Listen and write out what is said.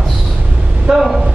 Então,